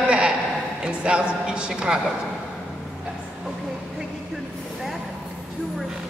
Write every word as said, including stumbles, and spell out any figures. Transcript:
That in Southeast Chicago. Yes. Okay, Peggy, can back two or